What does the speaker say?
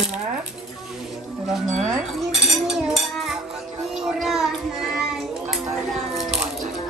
Bismillahirrahmanirrahim.